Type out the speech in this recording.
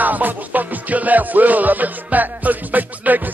Motherfuckers kill at will. I make you smack, make the niggas.